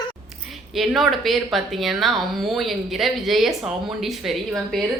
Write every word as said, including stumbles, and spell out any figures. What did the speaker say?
என்னோட பேர் பார்த்தீங்கன்னா அம்மு என்கிற விஜய சாமுண்டீஸ்வரி. இவன் பேர்.